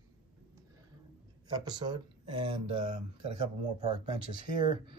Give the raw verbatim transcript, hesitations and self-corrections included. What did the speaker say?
Episode, and um, got a couple more park benches here.